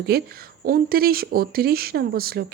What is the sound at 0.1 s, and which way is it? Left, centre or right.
Speech, right.